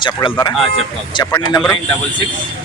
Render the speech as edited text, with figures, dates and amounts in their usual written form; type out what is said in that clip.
చెప్పగలుగుతారా? చెప్పగలను. చెప్పండి నెంబరు. 966.